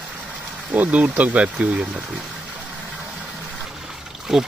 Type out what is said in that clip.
वो दूर तक बहती हुई है नदी। वो।